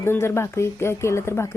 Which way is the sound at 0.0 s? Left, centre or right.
Left.